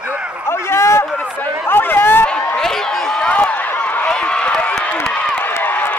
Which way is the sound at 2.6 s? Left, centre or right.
Centre.